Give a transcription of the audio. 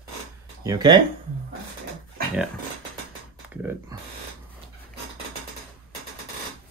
You okay? Yeah. Good.